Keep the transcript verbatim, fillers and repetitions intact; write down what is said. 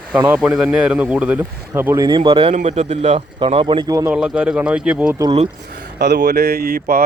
കണവപ്പണി തന്നെയായിരുന്നു കൂടുതലും. അപ്പോൾ ഇനിയും പറയാനും പറ്റത്തില്ല, കണവപ്പണിക്ക് പോകുന്ന വള്ളക്കാർ കണവയ്ക്കേ പോകത്തുള്ളൂ. അതുപോലെ ഈ പാ.